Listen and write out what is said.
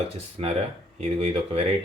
ఆలోచిస్తున్నారా? ఇదిగో ఇది ఒక వెరైటీ.